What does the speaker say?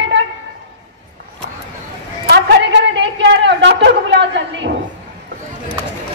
बेटा, आप खड़े खड़े देख क्या रहे हो? डॉक्टर को बुलाओ जल्दी।